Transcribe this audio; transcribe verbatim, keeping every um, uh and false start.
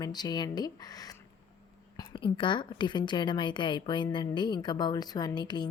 చేయండి. ఇంకా టిఫిన్ చేయడం అయితే అయిపోయిందండి. ఇంకా బౌల్స్ అన్నీ క్లీన్.